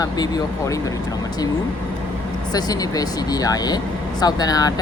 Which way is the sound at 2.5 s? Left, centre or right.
Centre.